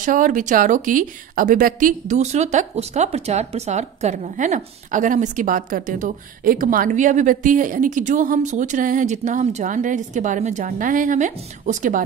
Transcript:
और विचारों की अभिव्यक्ति दूसरों तक उसका प्रचार प्रसार करना, है ना। अगर हम इसकी बात करते हैं तो एक मानवीय अभिव्यक्ति है, यानी कि जो हम सोच रहे हैं, जितना हम जान रहे हैं, जिसके बारे में जानना है हमें, उसके बारे।